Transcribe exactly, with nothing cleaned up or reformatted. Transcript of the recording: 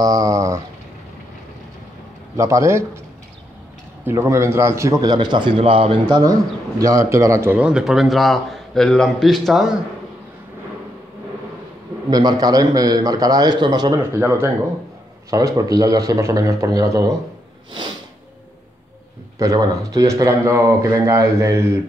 La pared y luego me vendrá el chico que ya me está haciendo la ventana, ya quedará todo. Después vendrá el lampista, me marcará, me marcará esto más o menos, que ya lo tengo, ¿sabes? Porque ya, ya sé más o menos por dónde va todo. Pero bueno, estoy esperando que venga el del